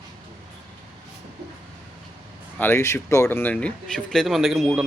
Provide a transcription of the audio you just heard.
అలాగే షిఫ్ట్ ఒకటి ఉందండి. షిఫ్ట్లు అయితే మన దగ్గర మూడు.